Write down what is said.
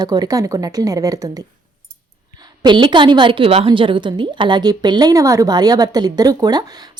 కోరిక అనుకున్నట్లు నెరవేరుతుంది. పెళ్లి కాని వారికి వివాహం జరుగుతుంది. అలాగే పెళ్ళైన వారు భార్యాభర్తలు ఇద్దరూ కూడా.